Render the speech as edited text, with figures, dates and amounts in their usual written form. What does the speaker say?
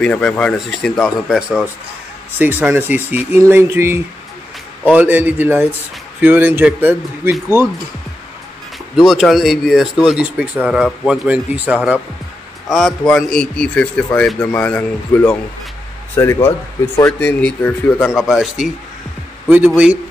Na 516,000 pesos, 600cc, inline 3, all LED lights, fuel injected, with cooled, dual channel ABS, dual disc brake sa harap, 120 sa harap, at 180/55 naman ang gulong sa likod with 14 liter fuel tank capacity with weight.